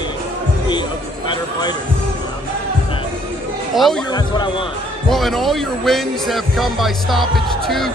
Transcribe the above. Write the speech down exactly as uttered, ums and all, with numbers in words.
Be a better fighter. You know? All your, that's what I want. Well, and all your wins have come by stoppage two.